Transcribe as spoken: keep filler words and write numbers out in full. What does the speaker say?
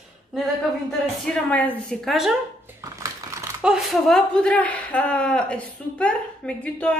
Не дека ви интересира, ама јас да си кажам. Оф, оваа пудра а, е супер, меѓутоа.